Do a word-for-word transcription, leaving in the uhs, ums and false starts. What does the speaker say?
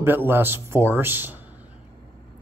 Bit less force.